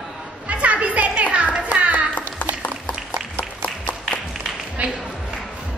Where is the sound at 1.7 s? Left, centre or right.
Right.